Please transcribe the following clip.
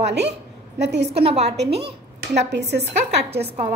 ఇలా తీసుకున్న వాటిని ఇలా పీసెస్గా కట్ చేసుకోవాలి.